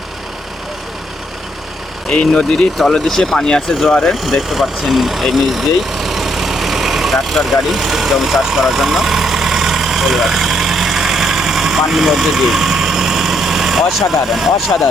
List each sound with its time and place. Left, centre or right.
2.1 s speech: centre
8.5 s vehicle: centre